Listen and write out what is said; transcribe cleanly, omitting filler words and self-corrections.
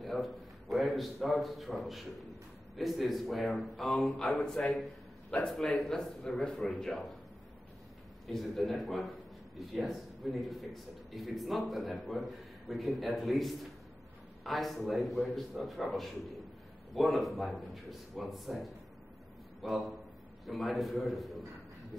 Out where to start troubleshooting. This is where I would say, let's do the referee job. Is it the network? If yes, we need to fix it. If it's not the network, we can at least isolate where to start troubleshooting. One of my mentors once said, well, you might have heard of him.